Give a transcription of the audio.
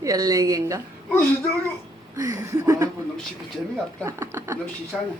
14개인가? 아이고, 너무 재미가 없다. 너무 시상해.